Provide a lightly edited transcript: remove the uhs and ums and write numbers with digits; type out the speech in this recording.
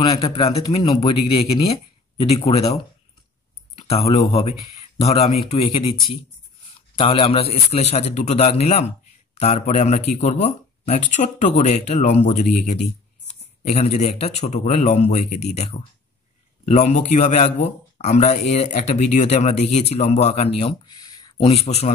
কোনো একটা প্রান্তে তুমি 90 ডিগ্রি এঁকে নিয়ে যদি করে দাও তাহলেও হবে। ধরো আমি একটু এঁকে দিচ্ছি, তাহলে আমরা স্কেলের সাহায্যে দুটো দাগ নিলাম, তারপরে আমরা কি করব না একটা ছোট্ট করে একটা লম্ব যদি এঁকে দিই, এখানে যদি একটা ছোট করে লম্ব এঁকে দিই, দেখো লম্ব কিভাবে আঁকবো, আমরা এর একটা ভিডিওতে আমরা দেখিয়েছি লম্ব আঁকার নিয়ম, 19 প্রশ্ন।